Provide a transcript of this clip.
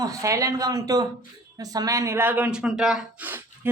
సైలెంట్గా ఉంటూ సమయాన్ని ఇలాగే ఉంచుకుంటా.